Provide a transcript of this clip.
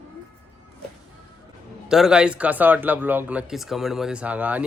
तर गाईज, कसा वाटला ब्लॉग नक्कीच कमेंटमध्ये सांगा आणि.